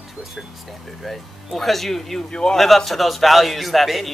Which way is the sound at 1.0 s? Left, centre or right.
Centre.